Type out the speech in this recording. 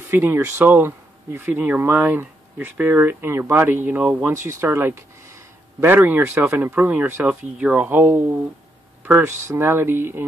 Feeding your soul, you're feeding your mind, your spirit, and your body. You know, once you start like bettering yourself and improving yourself, your whole personality and